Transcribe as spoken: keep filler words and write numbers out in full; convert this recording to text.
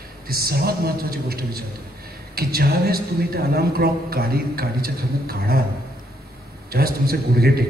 ती सर्वात महत्त्वाची गोष्ट विचारतोय की ज्यावेळेस तुम्ही ते अलार्म क्लॉक गाडी गाडीच्या खाली काढाल, ज्यावेळेस तुमचे गुडघे टेक.